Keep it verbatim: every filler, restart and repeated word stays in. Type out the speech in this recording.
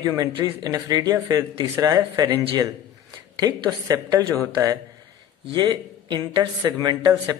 Nephridia, फिर तीसरा है फेरेंजियल। ठीक, तो सेप्टल जो होता है ये इंटरसेगमेंटल।